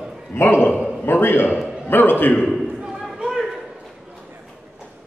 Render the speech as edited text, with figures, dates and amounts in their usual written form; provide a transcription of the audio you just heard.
Marla Maria Merrithew.